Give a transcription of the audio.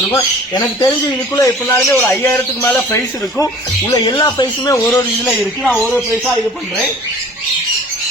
எனக்கு தெரிஞ்சு இதுக்குள்ள எப்படினாலுமே ஒரு 5000த்துக்கு மேல பிரைஸ் இருக்கும். உள்ள எல்லா பிரைஸுமே ஒரு ஒரு இதுல இருக்கு. நான் ஒரு ஒரு பிரைஸா இது பண்றேன்.